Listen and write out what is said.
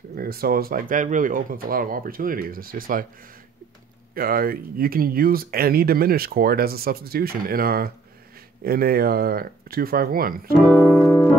So it's like that really opens a lot of opportunities. It's just like you can use any diminished chord as a substitution in a 2-5-1. So.